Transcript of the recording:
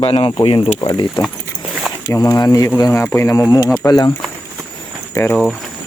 Naman po yung lupa dito. Yung mga niyugan nga po ay namumunga pa lang. Pero